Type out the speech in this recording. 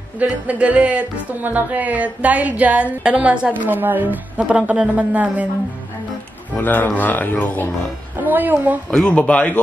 Galit na galit, gustong manakit. Dahil dyan, anong masasabi mo, Mahal? Naprank ka na naman namin. Ano? Wala nga, ayoko nga. Anong ayaw mo? Ayun, babae ko.